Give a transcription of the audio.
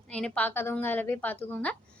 என்ன பார்க்காதவங்க அதில் போய் பார்த்துக்கோங்க.